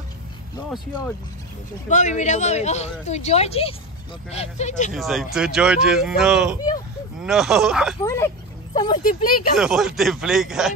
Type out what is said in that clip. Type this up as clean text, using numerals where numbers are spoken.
No, sí, oye. Bobby, mira, Bobby. Oh, ¿tu Georges? He's like, two Georges, no. No. Se multiplica. Se multiplica.